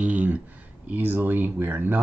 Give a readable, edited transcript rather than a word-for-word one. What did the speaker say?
Easily. We are not.